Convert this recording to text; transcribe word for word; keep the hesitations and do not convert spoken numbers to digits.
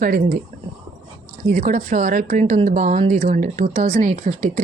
పడింది. ఇది కూడా ఫ్లోరల్ ప్రింట్ ఉంది, బాగుంది. ఇదిగోండి, two thousand eight fifty.